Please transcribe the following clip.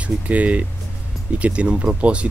Y que tiene un propósito.